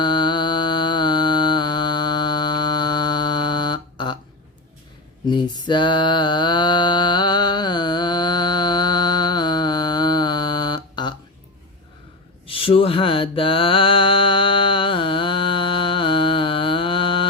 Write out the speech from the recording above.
নিসা, শুহাদা।